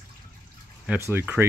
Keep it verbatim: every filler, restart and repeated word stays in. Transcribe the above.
Absolutely crazy.